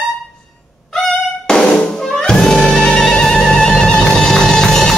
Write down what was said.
(no speech)